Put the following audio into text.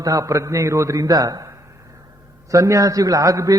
ಪ್ರಜ್ಞೆ ಇರೋದ್ರಿಂದ ಸನ್ಯಾಸಿಗಳಾಗಬೇಕು.